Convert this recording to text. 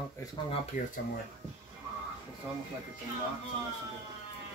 It's hung up here somewhere. It's almost like it's a knot somewhere.